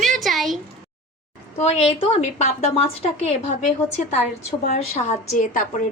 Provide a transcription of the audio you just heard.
আমিও চাই। তো এই তো আমি পাবদা মাছটাকে এভাবে হচ্ছে তারের ছোবার সাহায্যে তারপরে।